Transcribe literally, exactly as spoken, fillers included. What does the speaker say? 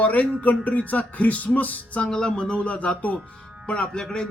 Foreign कंट्रीचा Christmas चांगला मनवला जातो, पण आपल्याकडे.